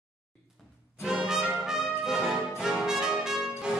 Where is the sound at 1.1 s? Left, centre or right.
Centre.